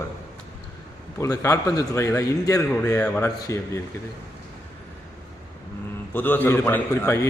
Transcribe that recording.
இப்போ இந்த கால்பந்து துறையில் இந்தியர்களுடைய வளர்ச்சி எப்படி இருக்குது? பொதுவாக சொல்ல போனீங்க குறிப்பாக.